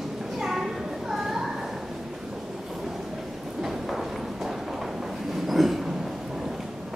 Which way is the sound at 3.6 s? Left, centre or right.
Centre.